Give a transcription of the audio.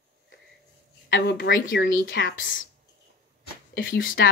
I will break your kneecaps if you stab.